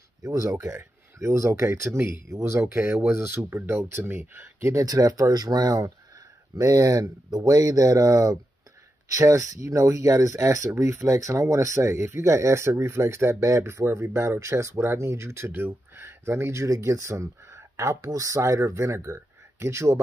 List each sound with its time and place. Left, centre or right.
0.2 s speech: right
0.7 s speech: right
4.8 s speech: right
9.1 s speech: right
18.7 s speech: right